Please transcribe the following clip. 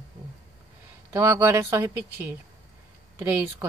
Então, agora é só repetir 3